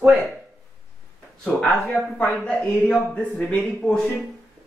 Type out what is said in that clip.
Square. So as we have to find the area of this remaining portion,